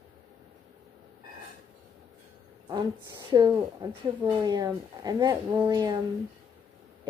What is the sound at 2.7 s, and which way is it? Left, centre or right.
A woman's voice, centre.